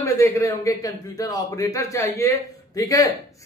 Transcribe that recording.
में देख रहे होंगे कंप्यूटर ऑपरेटर चाहिए, ठीक है।